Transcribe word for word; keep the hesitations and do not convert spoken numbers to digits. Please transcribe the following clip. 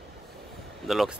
De lo que